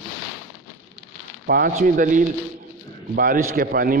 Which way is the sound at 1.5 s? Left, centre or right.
Right.